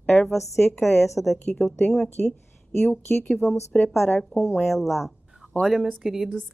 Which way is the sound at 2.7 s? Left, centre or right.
Left.